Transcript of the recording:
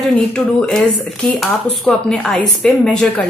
You need to do is कि आप उसको अपने आईज पे मेजर कर।